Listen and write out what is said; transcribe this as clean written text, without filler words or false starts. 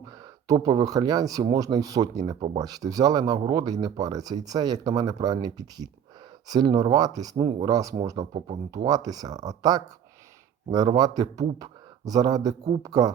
Топових альянсів можна і в сотні не побачити. Взяли нагороди і не паряться. І це, як на мене, правильний підхід. Сильно рватись, ну, раз можна попонтуватися, а так рвати пуп заради кубка.